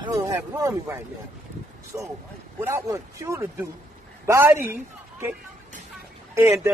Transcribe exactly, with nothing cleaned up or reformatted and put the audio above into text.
I don't have it on me right now. So what I want you to do, buy these, okay? And uh,